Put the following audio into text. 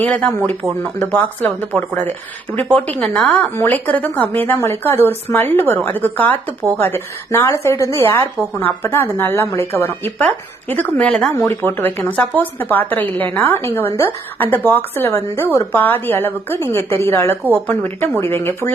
மேலே தான் மூடி போடணும், இந்த பாக்ஸ்ல வந்து போடக்கூடாது. இப்படி போட்டீங்கன்னா முளைக்கிறதும் கம்மியாக தான் முளைக்கும். அது ஒரு ஸ்மெல் வரும், அதுக்கு காத்து போகாது. 4 சைடு வந்து ஏர் போகணும், அப்பதான் அது நல்லா முளைக்க வரும். இப்ப இதுக்கு மேலதான் மூடி போட்டு வைக்கணும். சப்போஸ் இந்த பாத்திரம் இல்லைன்னா நீங்க வந்து அந்த பாக்ஸ்ல வந்து ஒரு பாதி அளவுக்கு நீங்க தெரிகிற அளவுக்கு ஓப்பன் விட்டுட்டு மூடி வைங்க. ஃபுல்லா.